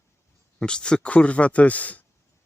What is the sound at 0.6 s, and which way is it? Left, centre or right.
A man's voice, centre.